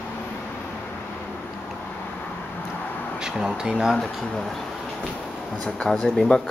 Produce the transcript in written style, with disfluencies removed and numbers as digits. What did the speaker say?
Acho que não tem nada aqui, galera. Mas a casa é bem bacana.